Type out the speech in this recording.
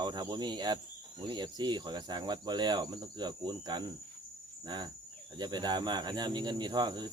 ถ้าบ่มีแอดบ่มี FC ข่อยก็สร้างวัดบ่แล้ว มันต้องเกื้อกูลกัน นะอย่าไปด่ามาคันยามมีเงินมีทองคือ